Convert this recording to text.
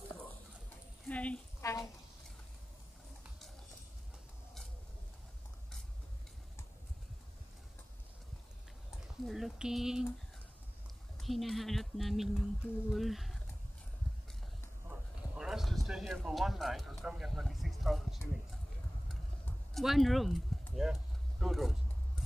Hi. Hi. We're looking. Hinahanap namin yung pool. For us to stay here for one night, it was coming at 26,000 shillings. One room. Yeah, two rooms.